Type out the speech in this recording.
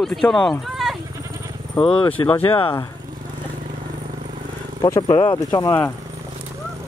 Tôi cho nó. Ừ, chỉ lo chứ. Có chấp lỡ tôi cho nó nè.